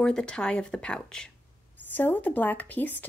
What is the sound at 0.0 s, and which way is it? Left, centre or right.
Speech, centre.